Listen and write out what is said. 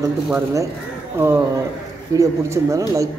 தொடர்ந்து பாருங்கள். வீடியோ பிடிச்சிருந்தாலும் லைக்.